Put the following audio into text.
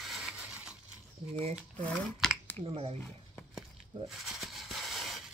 Y esto es una maravilla.